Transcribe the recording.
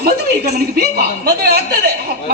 ಮದುವೆ ಈಗ ನನಗೆ ಬೇಕಾ? ಮದುವೆ ಆಗ್ತದೆ.